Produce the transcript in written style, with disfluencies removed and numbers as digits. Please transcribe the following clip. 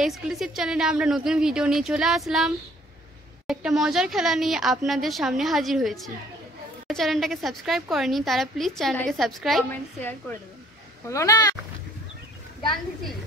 Exclusive চ্যানেলে আমরা নতুন ভিডিও নিয়ে চলে আসলাম। একটা মজার খেলা নিয়ে আপনাদের সামনে হাজির হয়েছি। চ্যানেলটাকে সাবস্ক্রাইব করেনি তারা প্লিজ চ্যানেলটাকে subscribe, comment, share করে দেবেন। হলো না। গান্ধীজি।